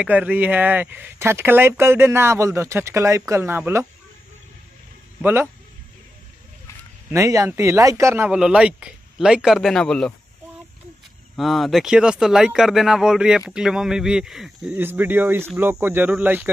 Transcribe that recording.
कर रही है। सब्सक्राइब कर देना बोल दो, सब्सक्राइब करना बोलो, बोलो। नहीं जानती, लाइक करना बोलो, लाइक कर देना बोलो। हाँ देखिए दोस्तों, लाइक कर देना बोल रही है पुकली मम्मी भी। इस वीडियो, इस ब्लॉग को जरूर लाइक कर।